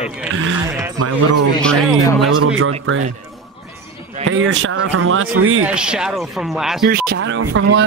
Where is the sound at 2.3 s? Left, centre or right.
Right.